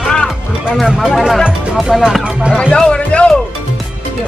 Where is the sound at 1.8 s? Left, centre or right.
Centre.